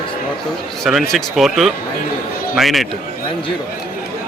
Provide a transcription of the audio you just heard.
764298. 90.